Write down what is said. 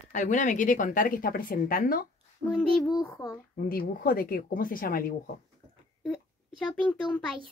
¿Alguna me quiere contar qué está presentando? Un dibujo. ¿Un dibujo de qué? ¿Cómo se llama el dibujo? Yo pinté un paisaje.